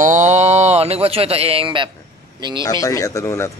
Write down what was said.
อ๋อ นึกว่าช่วยตัวเองแบบอย่างนี้ อัตตาหิอัตโนนาโถ